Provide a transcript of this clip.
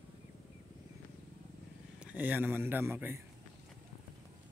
Iya naman dama kay.